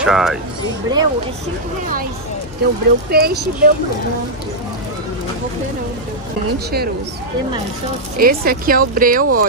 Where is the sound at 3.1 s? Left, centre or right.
Right.